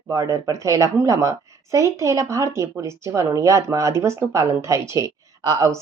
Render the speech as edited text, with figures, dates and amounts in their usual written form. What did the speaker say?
Border પર થયેલા હુમલામાં શહીદ થયેલા ભારતીય પોલીસ જવાનોની યાદમાં આ દિવસનું પાલન થાય છે. આ અવસર.